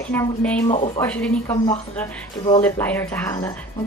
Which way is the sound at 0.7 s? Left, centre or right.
Left.